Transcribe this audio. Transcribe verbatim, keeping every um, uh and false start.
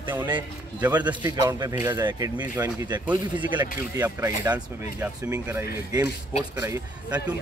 हैं उन्हें ज़बरदस्ती ग्राउंड पे भेजा जाए, अकेडमी ज्वाइन की जाए, कोई भी फिजिकल एक्टिविटी आप कराइए, डांस में भेजिए, आप स्विमिंग कराइए, गेम्स स्पोर्ट्स कराइए, ताकि उन।